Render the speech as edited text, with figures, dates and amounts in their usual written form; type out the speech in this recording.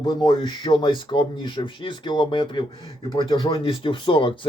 Глибиною, що найскромніше, в 6 кілометрів і протяжністю в 40. Це